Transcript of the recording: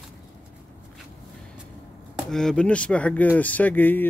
بالنسبة حق السقي.